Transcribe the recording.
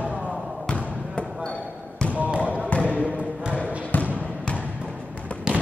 Vai. Oh, già meglio. Vai.